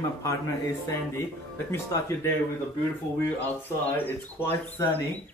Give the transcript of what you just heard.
My partner is Sandy. Let me start your day with a beautiful view outside. It's quite sunny.